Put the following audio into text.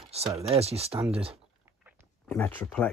So there's your standard Metroplex.